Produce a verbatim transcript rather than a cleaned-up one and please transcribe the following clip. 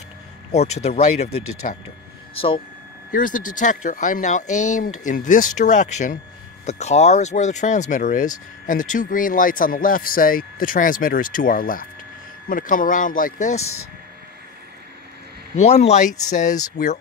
Or to the right of the detector. So here's the detector. I'm now aimed in this direction. The car is where the transmitter is, and the two green lights on the left say the transmitter is to our left. I'm gonna come around like this. One light says we're